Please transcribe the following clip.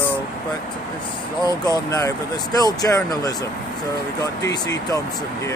But it's all gone now, but there's still journalism. So we've got DC Thomson here.